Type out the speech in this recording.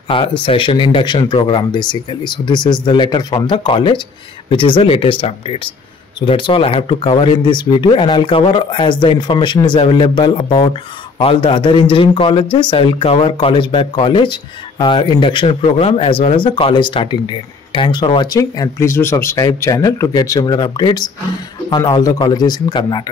session induction program basically. So this is the letter from the college, which is the latest updates. So that's all I have to cover in this video, and I'll cover as the information is available about all the other engineering colleges. I will cover college by college induction program as well as the college starting date. Thanks for watching, and please do subscribe channel to get similar updates on all the colleges in Karnataka.